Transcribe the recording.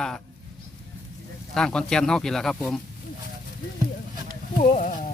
ทางขอนแก่นเฮาพี่ละครับผม